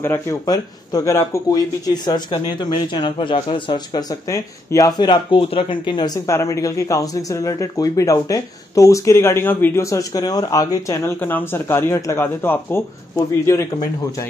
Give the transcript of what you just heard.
वगैरह के ऊपर। तो अगर आपको कोई भी चीज सर्च करनी है तो मेरे चैनल पर जाकर सर्च कर सकते हैं, या फिर आपको उत्तराखंड के नर्सिंग पैरामेडिकल की काउंसलिंग से रिलेटेड कोई भी डाउट है तो उसके रिगार्डिंग आप वीडियो सर्च करें और आगे चैनल का नाम सरकारी हट लगा दें तो आपको वो वीडियो रिकमेंड हो जाएगी।